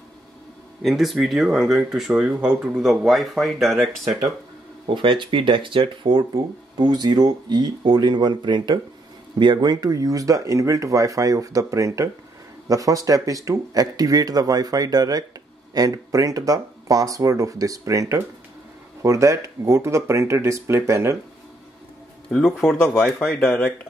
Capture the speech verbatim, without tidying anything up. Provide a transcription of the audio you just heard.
In this video, I am going to show you how to do the Wi-Fi Direct setup of H P DeskJet four two two zero E all-in-one printer. We are going to use the inbuilt Wi-Fi of the printer. The first step is to activate the Wi-Fi Direct and print the password of this printer. For that, go to the printer display panel. Look for the Wi-Fi Direct